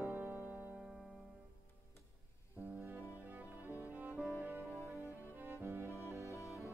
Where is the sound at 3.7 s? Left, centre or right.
Right.